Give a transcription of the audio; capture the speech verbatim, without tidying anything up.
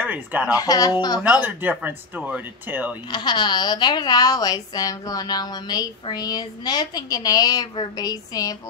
Mary's got a whole nother different story to tell you. Oh, there's always something going on with me, friends. Nothing can ever be simple.